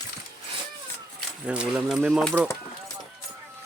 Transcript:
Yan, ulam namin mga bro.